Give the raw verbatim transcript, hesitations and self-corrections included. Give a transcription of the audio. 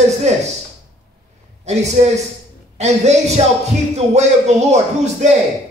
This. And he says, and they shall keep the way of the Lord. Who's they?